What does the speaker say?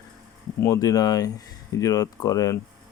মদিনায় হিজরত করেন।